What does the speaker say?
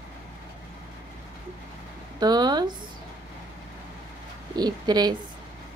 2 y 3.